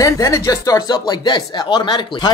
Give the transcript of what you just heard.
Then it just starts up like this automatically.